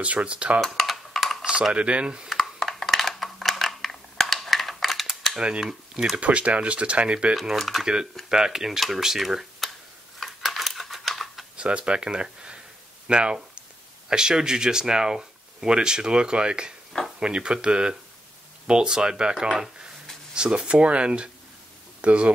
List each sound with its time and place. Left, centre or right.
0.0 s speech: right
0.6 s computer keyboard: centre
1.4 s speech: centre
2.4 s a sound: centre
5.0 s cap gun: centre
5.4 s speech: centre
6.1 s speech: right
7.4 s speech: centre
7.8 s speech: centre
10.2 s a sound: centre
11.5 s speech: right